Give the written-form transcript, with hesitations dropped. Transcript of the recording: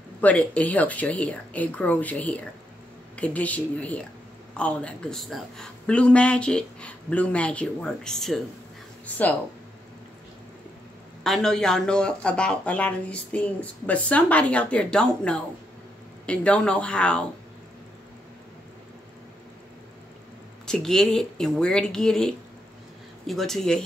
But it helps your hair. It grows your hair. Condition your hair. All that good stuff. Blue Magic. Blue Magic works too. So, I know y'all know about a lot of these things, but somebody out there don't know and don't know how to get it and where to get it. You go to your